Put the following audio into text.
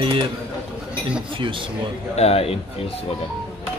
Air infused water. Infused water.